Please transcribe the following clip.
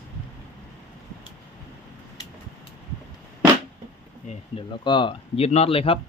เดี๋ยวเราก็ยึดน็อตเลยครับ